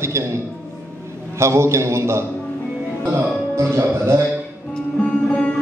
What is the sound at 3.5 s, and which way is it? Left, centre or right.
Music, right.